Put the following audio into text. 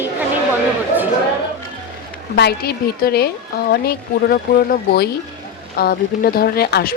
এখানেই বন্ধ করছি। বাড়িটির ভিতরে অনেক পুরনো পুরনো বই, বিভিন্ন ধরনের।